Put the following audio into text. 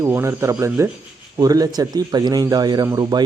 Owner தரப்புலேருந்து 1,15,000 ரூபாய்.